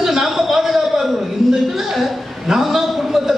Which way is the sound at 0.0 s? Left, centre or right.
Centre.